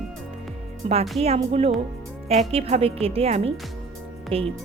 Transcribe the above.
বাকি আমগুলো একইভাবে কেটে আমি এই